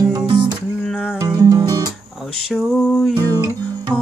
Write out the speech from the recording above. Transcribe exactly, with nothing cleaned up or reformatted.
Tonight I'll show you.